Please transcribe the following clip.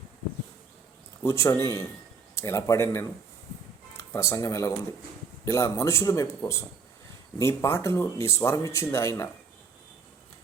కూర్చొని ఎలా పాడాను నేను, ప్రసంగం ఎలా ఉంది, ఇలా మనుషుల మెప్పు కోసం. నీ పాటలు, నీ స్వరం ఇచ్చింది ఆయన.